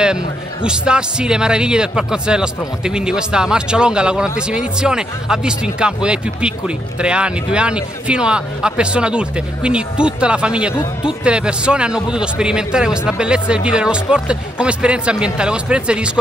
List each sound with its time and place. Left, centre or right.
0.7 s a man's voice: centre
10.7 s speech: centre
11.2 s a man's voice: centre